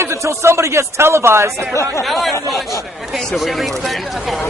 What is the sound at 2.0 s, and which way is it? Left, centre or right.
Speech, centre.